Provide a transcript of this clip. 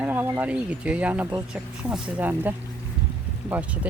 Havalar iyi gidiyor. Yarına bozacakmış ama sizden de bahçede.